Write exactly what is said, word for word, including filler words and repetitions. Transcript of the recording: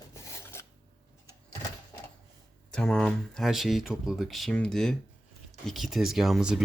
Tamam, her şeyi topladık. Şimdi iki tezgahımızı.